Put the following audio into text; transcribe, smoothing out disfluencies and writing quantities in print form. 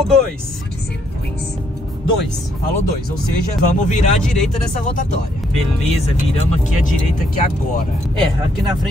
Dois. Pode ser dois. Dois. Falou dois, ou seja, vamos virar à direita nessa rotatória. Beleza, viramos aqui à direita aqui agora. É, aqui na frente.